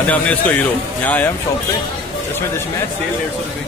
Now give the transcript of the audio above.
हमने इसको हीरो यहाँ आए हम शॉप पे, चश्मे चश्मे है, सेल 150 रुपये।